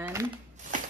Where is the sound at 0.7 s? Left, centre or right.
Right.